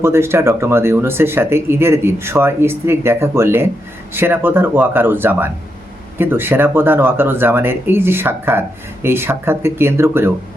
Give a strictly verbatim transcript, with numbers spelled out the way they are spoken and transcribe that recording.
উপদেষ্টা ডক্টর মোহাম্মদ ইউনূসের সাথে ঈদের দিন সস্ত্রীক দেখা করলেন সেনাপ্রধান ওয়াকারুজ্জামান। কিন্তু সেনাপ্রধান ওয়াকারুজ্জামানের এই যে সাক্ষাৎ, এই সাক্ষাৎকে কেন্দ্র করেও।